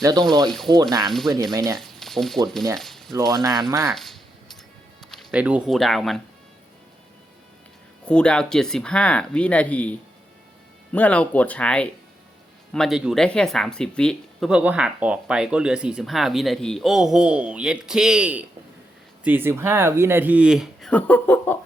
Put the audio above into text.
แล้วต้องรออีกโคตรนานเพื่อนๆเห็นไหมเนี่ย ผมกดอยู่เนี่ย รอนานมาก ไปดู cooldown มัน cooldown 75 วินาที เมื่อเรากดใช้ มันจะอยู่ได้แค่ 30 วิ เพื่อนๆก็หักออกไปก็เหลือ 45 วินาที โอ้โห เย็ดเค 45 วินาที